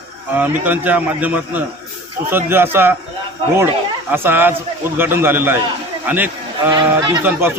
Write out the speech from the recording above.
मित्रांच्या माध्यमातून सुसज्ज असा रोड असा आज उद्घाटन झालेला आहे. अनेक दिवसांपासून.